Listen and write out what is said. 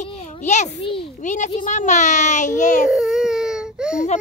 Yes. Wee na si Mamay. Yes.